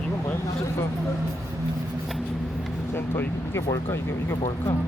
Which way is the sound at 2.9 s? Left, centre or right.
Left.